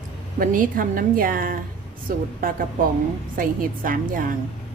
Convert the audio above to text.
วันนี้ทำน้ำยาสูตรปลากระป๋องใส่เห็ด3อย่าง